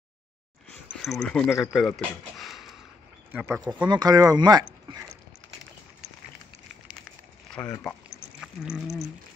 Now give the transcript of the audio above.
俺お腹いっぱいだったけど。やっぱここのカレーはうまい。カレーパン。うん。